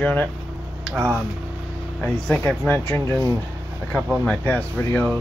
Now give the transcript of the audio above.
Unit. I think I've mentioned in a couple of my past videos.